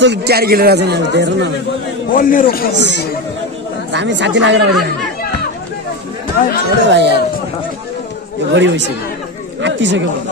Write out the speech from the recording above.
क्यारी खेलिरहेको छन् अब हेर्नु न। हामी साथी लागेर छोडो भाइ यार, यो बढी भइसक्यो, आत्तिसक्यो।